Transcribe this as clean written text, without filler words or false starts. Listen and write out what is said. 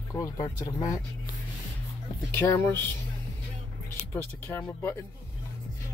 Goes back to the Mac. The cameras, just press the camera button.